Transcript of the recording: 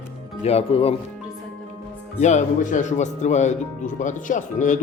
Дякую вам. Присядьте, будь ласка. Я вибачаю, що у вас триває дуже багато часу, але я